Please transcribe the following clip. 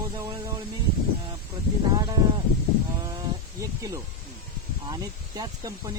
जवळजवळ मी प्रति झाड 1 किलो आणि त्याच कंपनी.